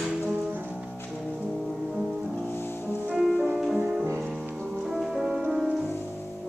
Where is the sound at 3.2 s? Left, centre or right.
Centre.